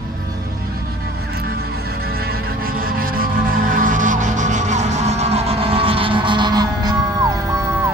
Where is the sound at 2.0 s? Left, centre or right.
Right.